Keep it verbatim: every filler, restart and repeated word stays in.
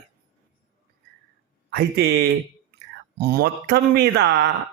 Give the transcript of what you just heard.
అయితే మొత్తం మీద.